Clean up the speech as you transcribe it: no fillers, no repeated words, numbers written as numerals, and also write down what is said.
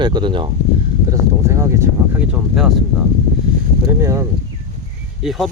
했거든요. 그래서 동생하게 정확하게 좀 배웠습니다. 그러면 이.